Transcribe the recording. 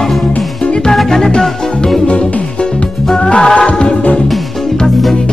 I taara ka ne to. Mimi, oh Mimi, i kɔsegin.